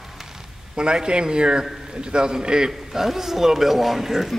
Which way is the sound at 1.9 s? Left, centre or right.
Right.